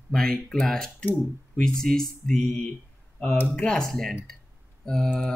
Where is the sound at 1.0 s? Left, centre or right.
Left.